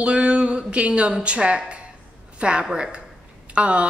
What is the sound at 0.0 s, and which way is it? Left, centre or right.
A man's voice, right.